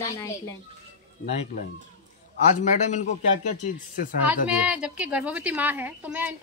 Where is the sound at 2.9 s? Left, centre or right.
Left.